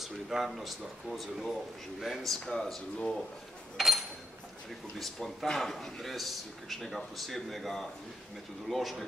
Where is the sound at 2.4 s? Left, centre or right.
Centre.